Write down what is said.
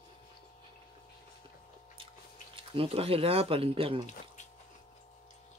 No traje nada para limpiarme.